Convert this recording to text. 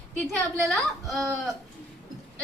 तिथे आपल्याला.